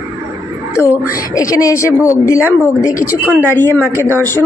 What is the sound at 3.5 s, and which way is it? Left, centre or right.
Speech, left.